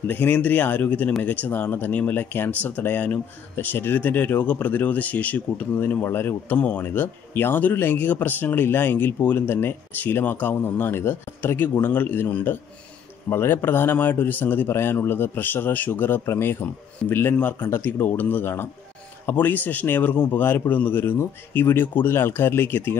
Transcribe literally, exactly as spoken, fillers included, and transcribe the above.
ദഹനേന്ദ്രിയ ആരോഗ്യത്തിന് മികച്ചതാണ്. തന്നെയുമല്ല ക്യാൻസർ തടയാനും ശരീരത്തിൻ്റെ രോഗപ്രതിരോധ ശേഷി കൂട്ടുന്നതിനും വളരെ ഉത്തമമാണിത്. യാതൊരു ലൈംഗിക പ്രശ്നങ്ങളില്ല എങ്കിൽ പോലും തന്നെ ശീലമാക്കാവുന്ന ഒന്നാണിത്. അത്രയ്ക്ക് ഗുണങ്ങൾ ഇതിനുണ്ട്. വളരെ പ്രധാനമായിട്ടൊരു സംഗതി പറയാനുള്ളത് പ്രഷർ, ഷുഗർ, പ്രമേഹം വില്ലന്മാർ കണ്ടെത്തിക്കൂടെ ഓടുന്നത് കാണാം. അപ്പോൾ ഈ സെഷൻ ഏവർക്കും ഉപകാരപ്പെടുമെന്ന് കരുതുന്നു. ഈ വീഡിയോ കൂടുതൽ ആൾക്കാരിലേക്ക് എത്തിക്കണം.